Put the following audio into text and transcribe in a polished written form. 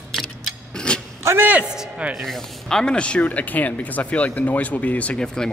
I missed! All right, here we go. I'm going to shoot a can because I feel like the noise will be significantly more.